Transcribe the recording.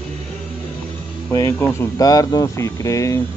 Pueden consultarnos si creen.